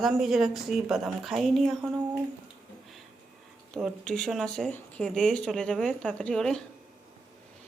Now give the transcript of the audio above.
বাদাম ভিজে রাখছি, বাদাম খাইনি এখনও। তো টিউশন আছে, খেয়ে দিয়ে চলে যাবে তাড়াতাড়ি করে।